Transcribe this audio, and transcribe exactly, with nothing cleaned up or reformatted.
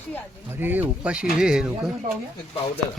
अरे, उपाशी हे हे लोक. पावडर.